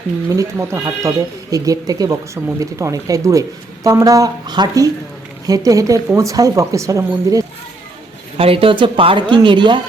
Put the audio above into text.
Minute মতন হাঁটতে হবে এই গেট থেকে বক্রেশ্বর মন্দিরটা অনেকটাই দূরে। তো আমরা হাঁটি, হেঁটে হেঁটে পৌঁছাই বক্রেশ্বরের মন্দিরে। আর এটা হচ্ছে পার্কিং এরিয়া।